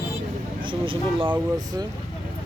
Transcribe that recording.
সুন্দর সুন্দর লাউ আছে।